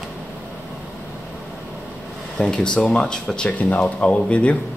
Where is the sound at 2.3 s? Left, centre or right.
Centre.